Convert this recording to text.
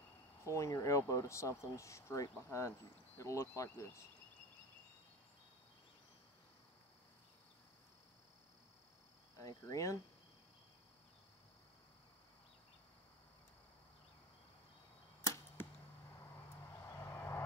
Pulling your elbow to something straight behind you. It'll look like this. Anchor in.